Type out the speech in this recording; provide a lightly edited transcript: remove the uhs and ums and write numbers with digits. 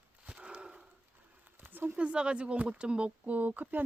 송편 싸가지고 온 것 좀 먹고 커피 한.